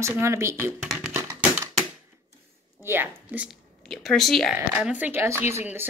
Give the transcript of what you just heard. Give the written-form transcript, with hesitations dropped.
I'm gonna beat you. Yeah, this Percy, I don't think us using this.